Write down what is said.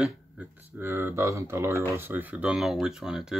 It doesn't allow you also if you don't know which one it is.